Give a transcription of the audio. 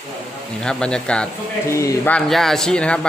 นี่นะครับบรรยากาศที่บ้านย่าอาชินะครับ